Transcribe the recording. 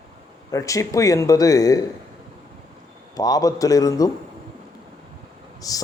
ரட்சிப்பு என்பது பாவத்திலிருந்தும்.